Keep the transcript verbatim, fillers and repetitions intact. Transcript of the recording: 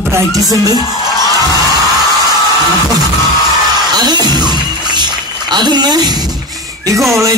Practice ഉണ്ട്. അപ്പൊ അത് അതിന്ന് ഈ കോളേജ്.